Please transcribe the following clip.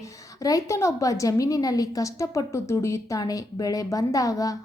ರೈತನೊಬ್ಬ ಜಮೀನಿನಲ್ಲಿ ಕಷ್ಟಪಟ್ಟು ದುಡಿಯುತ್ತಾನೆ. ಬೆಳೆ ಬಂದಾಗ.